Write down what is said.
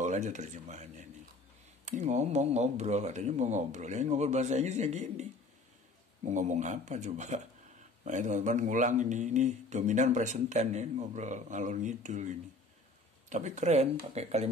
Aja terjemahannya ini. Ini ngomong, ngobrol, katanya mau ngobrol. Ya ngobrol bahasa Inggris ya gini. Mau ngomong apa coba? Makanya teman-teman ngulang ini dominan present tense ya, ngobrol ngalor ngidul gini. Tapi keren, pakai kalimat.